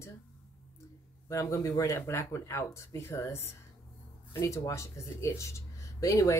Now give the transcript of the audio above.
But I'm going to be wearing that black one out because I need to wash it because it itched. But anyway.